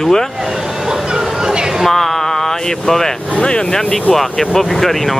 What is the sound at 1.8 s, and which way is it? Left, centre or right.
Speech, centre.